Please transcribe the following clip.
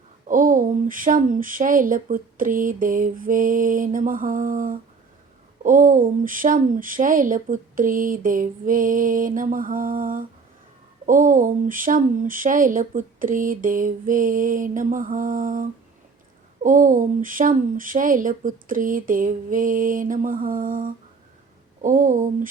ॐ शं शैलपुत्री देव्यै नमः. ॐ शं शैलपुत्री देव्यै नमः. ॐ शं शैलपुत्री देव्यै नमः. ॐ शं शैलपुत्री देव्यै नमः. ॐ.